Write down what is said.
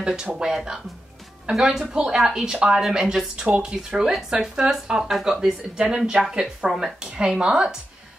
To wear them. I'm going to pull out each item and just talk you through it. So first up, I've got this denim jacket from Kmart.